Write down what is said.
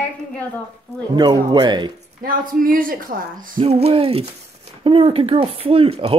American Girl flute. No way. Now it's music class. No way. American Girl flute. Oh.